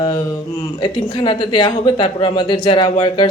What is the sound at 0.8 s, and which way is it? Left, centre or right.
Speech, centre.